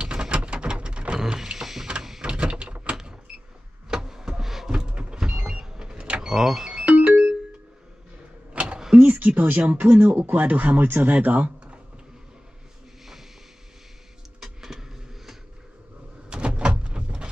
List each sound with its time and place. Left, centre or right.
0.0 s a sound: right
1.2 s power windows: centre
2.2 s a sound: right
3.9 s a sound: centre
4.7 s vehicle: centre
6.2 s vehicle: centre
6.8 s ringtone: right
8.5 s mechanisms: right
9.2 s speech: right
10.1 s speech: right
10.5 s speech: right
14.4 s vehicle: centre
16.3 s door: right